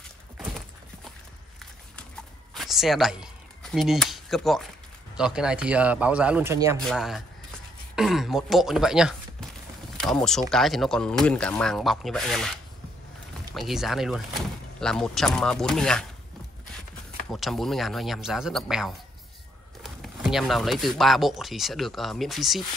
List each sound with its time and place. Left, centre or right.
0.4 s a sound: centre
2.5 s speech: centre
6.8 s speech: centre
13.6 s speech: centre
17.3 s speech: centre